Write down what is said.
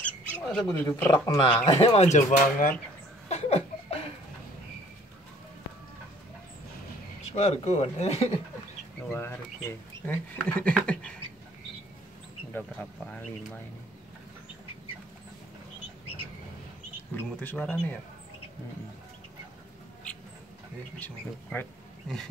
Masa gue diperak nah, manja banget. Suargon. Oke. Udah berapa? 5 ini. Belum mutu suaranya ya? Bismillah.